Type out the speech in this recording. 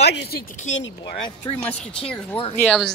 I just eat the candy bar. I have Three Musketeers worth. Yeah, I was.